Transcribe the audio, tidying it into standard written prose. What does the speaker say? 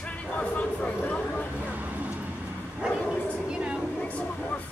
Any more fun for a dog right here? I mean, you know, it makes it a little more.